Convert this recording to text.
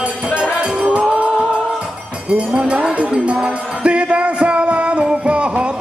Tô molhado demais de dançar lá no forró.